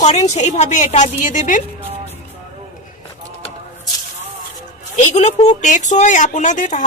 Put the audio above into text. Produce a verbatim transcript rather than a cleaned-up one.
করেন সেইভাবে এটা দিয়ে দেবেন। এইগুলো খুব টেকসই, আপনাদের।